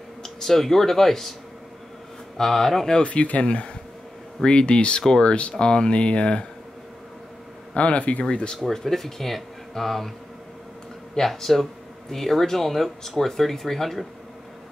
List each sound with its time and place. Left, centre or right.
0.2 s speech: centre
2.3 s speech: centre
2.9 s speech: left
7.7 s speech: left
8.5 s speech: centre
11.1 s speech: centre